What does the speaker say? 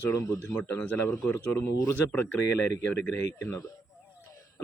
ബുദ്ധിമുട്ടെന്ന് വെച്ചാൽ അവർക്ക് കുറച്ചുകൂടി ഊർജ്ജ പ്രക്രിയയിലായിരിക്കും അവർ ഗ്രഹിക്കുന്നത്.